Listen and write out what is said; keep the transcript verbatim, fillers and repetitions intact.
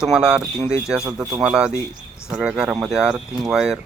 तुम्हाला अर्थिंग द्यायची असेल तर तुम्हाला आधी सगळ्या घरामध्ये अर्थिंग वायर.